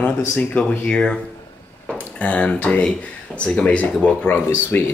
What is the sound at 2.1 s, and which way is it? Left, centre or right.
Speech, centre.